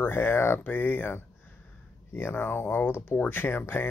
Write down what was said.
happy, and, you know, oh, the poor chimpanzee.